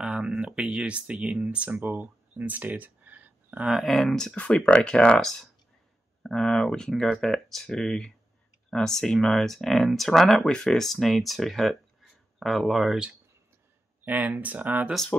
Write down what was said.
We use the yen symbol instead. And if we break out, we can go back to C mode. And to run it, we first need to hit load. And this will